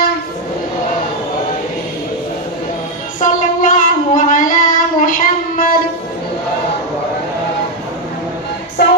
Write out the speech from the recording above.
صلى الله على محمد.